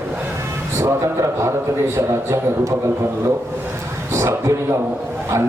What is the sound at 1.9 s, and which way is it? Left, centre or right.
Speech, right.